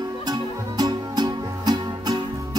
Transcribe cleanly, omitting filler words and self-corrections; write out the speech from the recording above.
(no speech)